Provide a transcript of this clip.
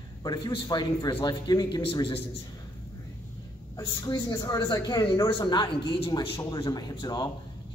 But if he was fighting for his life, give me some resistance. I'm squeezing as hard as I can. You notice I'm not engaging my shoulders and my hips at all.